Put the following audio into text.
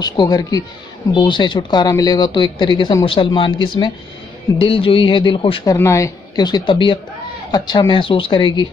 उसको घर की बू से छुटकारा मिलेगा। तो एक तरीके से मुसलमान की इसमें दिल जो ही है, दिल खुश करना है कि उसकी तबीयत अच्छा महसूस करेगी।